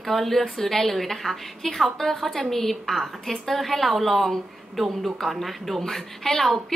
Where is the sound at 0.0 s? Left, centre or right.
Centre.